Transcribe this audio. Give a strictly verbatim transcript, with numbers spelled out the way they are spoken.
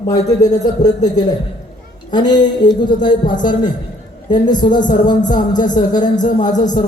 माहिती देण्याचा प्रयत्न केला आहे. आणि योगिताताई पाचारणे यांनी सुद्धा सर्वांचं, आमच्या सहकाऱ्यांचं, माझं सर्व.